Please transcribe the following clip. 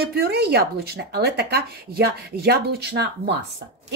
Пюре яблучне, але така яблучна маса.